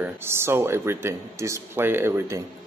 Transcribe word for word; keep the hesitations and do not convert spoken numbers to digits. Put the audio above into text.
Show everything, display everything.